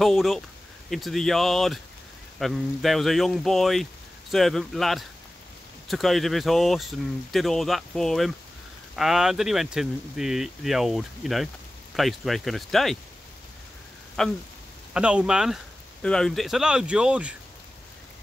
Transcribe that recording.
Pulled up into the yard, and there was a young boy, servant lad, took hold of his horse and did all that for him. And then he went in the old, you know, place where he's going to stay. And an old man who owned it said, "Hello, George.